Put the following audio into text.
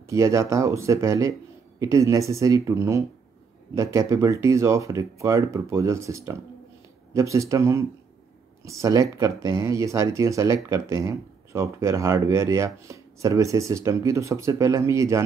किया जाता है उससे पहले it is necessary to know the capabilities of required proposal system. जब सिस्टम हम सेलेक्ट करते हैं, ये सारी चीज़ें सेलेक्ट करते हैं, सॉफ्टवेयर, हार्डवेयर या सर्विसेज सिस्टम की, तो सबसे पहले हमें ये जानना।